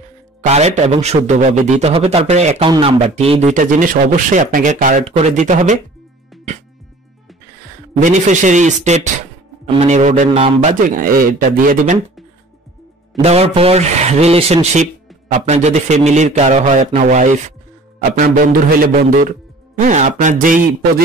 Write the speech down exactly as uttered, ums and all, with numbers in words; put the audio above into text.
Correct এবং শুদ্ধভাবে দিতে হবে। তারপরে অ্যাকাউন্ট নাম্বারটি, এই দুইটা জিনিস অবশ্যই আপনাকে কারেক্ট করে দিতে হবে। বেনিফিশিয়ারি স্টেট মানে রোডের নাম বা যে এটা দিয়ে দিবেন। দেওয়ার পর রিলেশনশিপ, আপনার যদি ফ্যামিলির কারো হয়, আপনার ওয়াইফ, আপনার বন্ধুর হইলে বন্ধুর, হ্যাঁ, আপনার যেই।